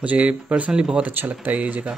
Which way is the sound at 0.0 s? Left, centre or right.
Right.